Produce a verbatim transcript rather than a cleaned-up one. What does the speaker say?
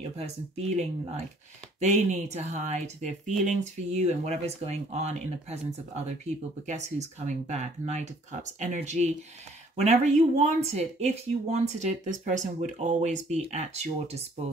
Your person feeling like they need to hide their feelings for you and whatever's going on in the presence of other people. But guess who's coming back? Knight of Cups energy. Whenever you want it, if you wanted it, this person would always be at your disposal.